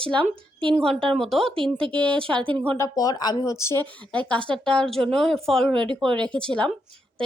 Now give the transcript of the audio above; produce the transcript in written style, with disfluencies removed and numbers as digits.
ছিলাম 3 ঘন্টার মতো। 3 থেকে 3.5 ঘন্টা পর আমি হচ্ছে কাস্টার্ডটার জন্য ফল রেডি করে রেখেছিলাম। তো।